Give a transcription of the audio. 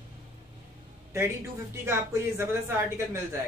3250 का आपको ये जबरदस्त आर्टिकल मिल जाएगा।